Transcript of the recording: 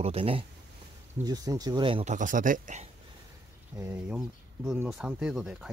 ろでね、20センチぐらいの高さで、4分の3程度で。